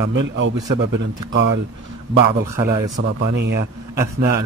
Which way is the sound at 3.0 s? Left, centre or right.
Right.